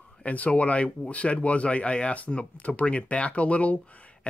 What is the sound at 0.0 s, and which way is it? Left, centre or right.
Speech, left.